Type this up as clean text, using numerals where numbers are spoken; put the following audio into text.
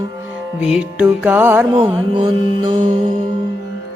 വീട്ടുകാർ മുങ്ങുന്നു.